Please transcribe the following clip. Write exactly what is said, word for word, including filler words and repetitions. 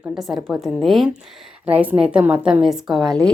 అంటే సరిపోతుంది. రైస్ని అయితే మొత్తం వేసుకోవాలి.